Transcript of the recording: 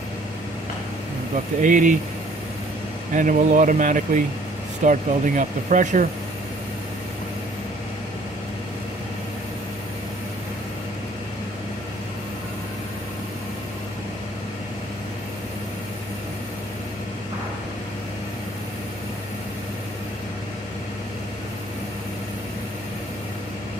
Go up to 80, and it will automatically start building up the pressure.